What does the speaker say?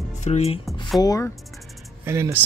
3, 4, and in the